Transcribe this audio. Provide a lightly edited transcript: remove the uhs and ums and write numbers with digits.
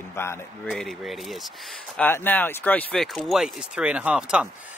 van, it really, really is. Now, its gross vehicle weight is 3.5 tonne.